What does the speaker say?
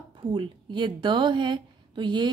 फूल, ये द है तो ये।